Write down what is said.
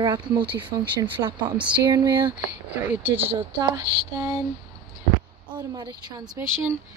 Wrap multifunction flat bottom steering wheel. You've got your digital dash then, automatic transmission.